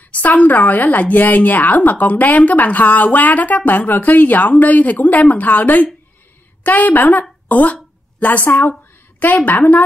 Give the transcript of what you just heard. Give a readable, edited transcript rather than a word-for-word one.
Xong rồi á là về nhà ở mà còn đem cái bàn thờ qua đó các bạn, rồi khi dọn đi thì cũng đem bàn thờ đi. Cái bạn nói ủa là sao? Cái bạn mới nói.